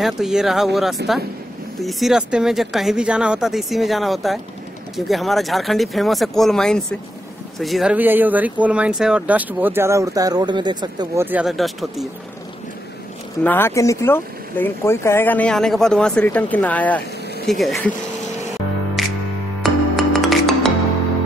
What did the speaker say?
तो ये रहा वो रास्ता। तो इसी रास्ते में जब कहीं भी जाना होता है तो इसी में जाना होता है, क्योंकि हमारा झारखंड ही फेमस है कोल माइन से। तो जिधर भी जाइए उधर ही कोल माइंस है और डस्ट बहुत ज़्यादा उड़ता है। रोड में देख सकते हो बहुत ज़्यादा डस्ट होती है। नहा के निकलो, लेकिन कोई कहेगा नहीं आने के बाद वहाँ से रिटर्न कि नहाया है, ठीक है।